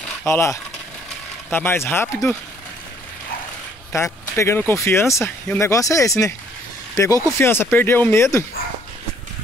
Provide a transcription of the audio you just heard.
Olha lá. Tá mais rápido. Tá pegando confiança. E o negócio é esse, né? Pegou confiança, perdeu o medo.